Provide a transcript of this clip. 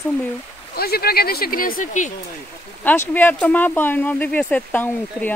Sumiu. Hoje pra que deixa a criança aqui? Acho que vieram tomar banho, não devia ser tão criança.